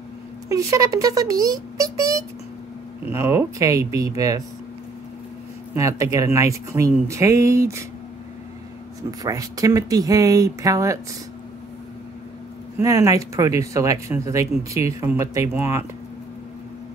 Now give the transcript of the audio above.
Will you shut up and just let me eat? Beep, beep. Okay, Beavis. Now they get a nice clean cage, some fresh Timothy hay pellets, and then a nice produce selection so they can choose from what they want.